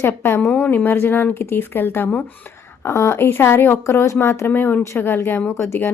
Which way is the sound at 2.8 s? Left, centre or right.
Left.